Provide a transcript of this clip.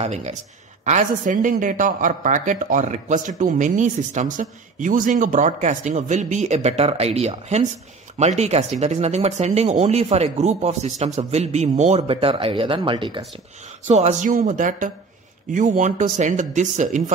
Having, guys. As a sending data or packet or request to many systems using broadcasting will be a better idea. Hence, multicasting, that is nothing but sending only for a group of systems, will be more better idea than multicasting. So assume that you want to send this